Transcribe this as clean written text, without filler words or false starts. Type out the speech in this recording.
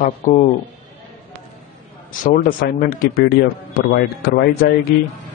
आपको solved assignment की PDF provide करवाई जाएगी।